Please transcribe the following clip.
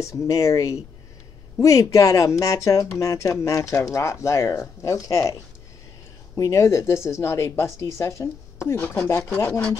Mary. We've got a matcha, matcha, matcha right there. Okay. We know that this is not a busty session. We will come back to that one in